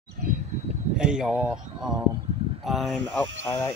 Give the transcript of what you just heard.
Hey y'all, I'm outside.